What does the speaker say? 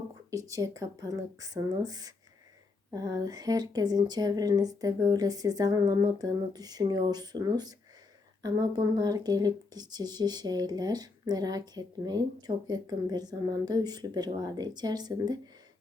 İçe kapanıksınız. Herkesin çevrenizde böyle sizi anlamadığını düşünüyorsunuz. Ama bunlar gelip geçici şeyler. Merak etmeyin. Çok yakın bir zamanda üçlü bir vade içerisinde.